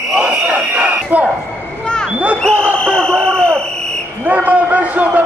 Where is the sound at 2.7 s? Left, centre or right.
Centre.